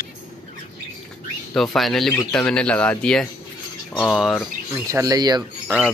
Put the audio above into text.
तो फाइनली भुट्टा मैंने लगा दिया है और इंशाल्लाह ये अब।